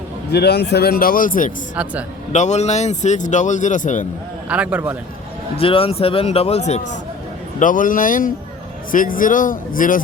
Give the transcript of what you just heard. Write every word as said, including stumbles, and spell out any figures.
Zero one seven double six আচ্ছা double nine six double zero seven. আর একবার বলেন। Zero one seven double six double nine six zero zero.